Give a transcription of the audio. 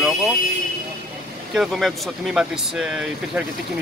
Λόγο. Και δεδομένου ότι στο τμήμα της υπήρχε αρκετή.